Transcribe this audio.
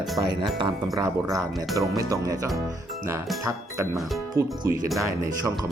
ไปนะตามตำราโบราณเนี่ยตรงไม่ตรงเนี่ยก็นะทักกันมาพูดคุยกันได้ในช่องคอม